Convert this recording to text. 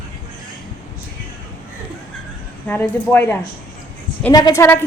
আর ওই যে বয়রা, এনাকে ছাড়া।